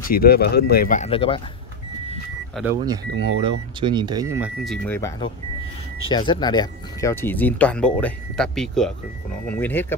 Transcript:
Chỉ rơi vào hơn 10 vạn thôi các bạn. Ở đâu nhỉ, đồng hồ đâu chưa nhìn thấy, nhưng mà cũng chỉ 10 vạn thôi. Xe rất là đẹp, keo chỉ zin toàn bộ đây, tapi cửa của nó còn nguyên hết các.